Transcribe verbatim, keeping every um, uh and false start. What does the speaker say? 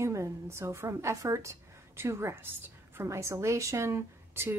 Human. So from effort to rest, from isolation to